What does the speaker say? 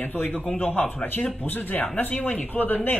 做一个公众号出来，其实不是这样，那是因为你做的内。